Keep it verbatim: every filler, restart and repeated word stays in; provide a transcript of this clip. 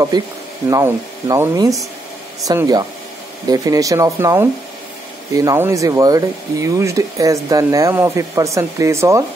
Topic noun. Noun means संज्ञा। Definition of noun. A noun is a word used as the name of a person, place or।